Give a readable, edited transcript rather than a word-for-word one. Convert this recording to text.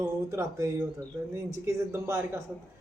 होत राहतं, हे होतं. तर यांचे केस एकदम बारीक असतात.